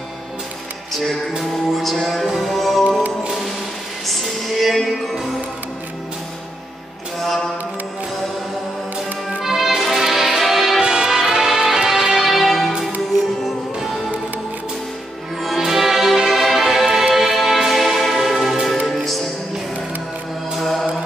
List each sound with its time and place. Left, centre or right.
1.8 s music: centre
4.1 s music: centre
7.2 s a sound: centre
9.4 s music: centre
10.8 s music: centre
13.7 s music: centre
15.6 s music: centre